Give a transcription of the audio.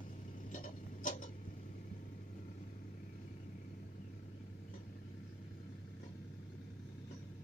(no speech)